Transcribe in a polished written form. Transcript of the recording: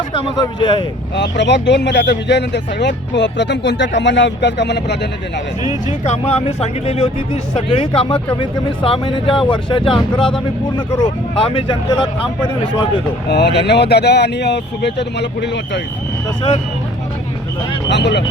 कामाचा विजय आहे. प्रभाग 2 मध्ये आता विजयानंतर सर्वात प्रथम कोणत्या कामांना, विकास कामांना प्राधान्य देणार आहे? जी जी कामं आम्ही सांगितलेली होती ती सगळी कामं कमीत कमी 6 महिन्याच्या, वर्षाच्या अंतरात आम्ही पूर्ण करू, हा आम्ही जनतेला ठामपणे विश्वास देतो. धन्यवाद दादा आणि शुभेच्छा तुम्हाला पुढील वाटचालीस. तसंच. हा, बोला.